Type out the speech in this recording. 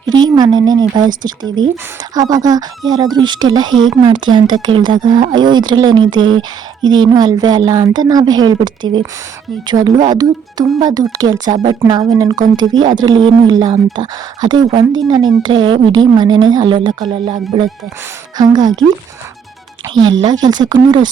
ಇಡೀ ಮನೆಯನ್ನೇ ನಿಭಾಯಿಸ್ತಿರ್ತೀವಿ. ಆವಾಗ ಯಾರಾದರೂ ಇಷ್ಟೆಲ್ಲ ಹೇಗೆ ಮಾಡ್ತೀಯಾ ಅಂತ ಕೇಳಿದಾಗ, ಅಯ್ಯೋ ಇದರಲ್ಲೇನಿದೆ, ಇದೇನು ಅಲ್ವೇ ಅಲ್ಲ ಅಂತ ನಾವೇ ಹೇಳ್ಬಿಡ್ತೀವಿ. ನಿಜವಾಗ್ಲೂ ಅದು ತುಂಬ ದೊಡ್ಡ ಕೆಲಸ, ಬಟ್ ನಾವೇನು ಅನ್ಕೊತೀವಿ ಅದರಲ್ಲಿ ಏನೂ ಇಲ್ಲ ಅಂತ. ಅದೇ ಒಂದಿನ ನಿಂತರೆ ಇಡೀ ಮನೆಯೇ ಅಲ್ಲೋಲ ಕಲ್ಲೋಲ ಆಗಿಬಿಡುತ್ತೆ. ಹಾಗಾಗಿ ಎಲ್ಲ ಕೆಲಸಕ್ಕೂ.